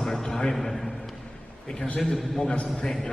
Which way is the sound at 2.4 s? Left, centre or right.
Left.